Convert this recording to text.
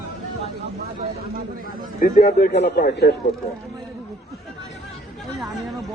দ্বিতীয়ার্ধের খেলা প্রায় শেষ পর্যায়ে।